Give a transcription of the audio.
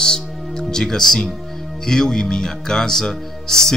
Diga assim: eu e minha casa